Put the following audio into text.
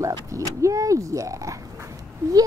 Love you. Yeah, yeah. Yeah.